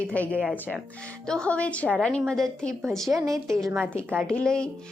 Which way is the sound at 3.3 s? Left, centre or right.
Right.